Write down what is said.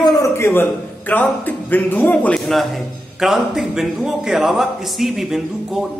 और केवल क्रांतिक बिंदुओं को लिखना है, क्रांतिक बिंदुओं के अलावा किसी भी बिंदु को